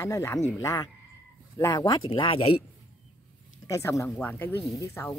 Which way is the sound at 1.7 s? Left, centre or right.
Left.